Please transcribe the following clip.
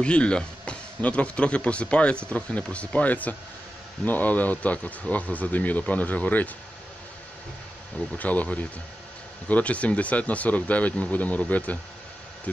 Вугілля. Ну, трохи просипається, трохи не просипається. Ну, але отак от. Ох, задиміло, певно, вже горить. Або почало горіти. Коротше, 70 на 49 ми будемо робити.